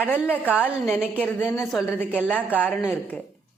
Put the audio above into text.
கடல்ல கால் நினைக்கிறதுன்னு சொல்றதுக்கெல்லாம் காரணம் இருக்கு.